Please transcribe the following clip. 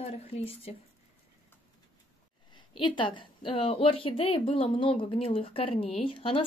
Старых листьев. Итак, у орхидеи было много гнилых корней. Она